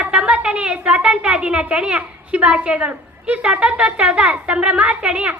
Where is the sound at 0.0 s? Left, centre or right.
Centre.